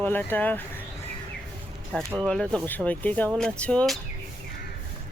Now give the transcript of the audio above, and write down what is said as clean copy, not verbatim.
বলাটা। তারপর বলো তোমরা সবাইকে কেমন আছো?